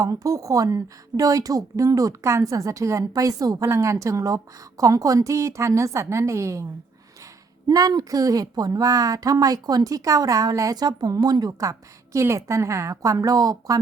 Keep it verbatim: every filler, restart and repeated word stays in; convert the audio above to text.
ของผู้คน โดยถูกดึงดูดการสั่นสะเทือนไปสู่พลังงานเชิงลบของคนที่ทานเนื้อสัตว์นั่นเอง นั่นคือเหตุผลว่าทำไมคนที่ก้าวร้าวและชอบหมกมุ่นอยู่กับกิเลสตัณหาความโลภความ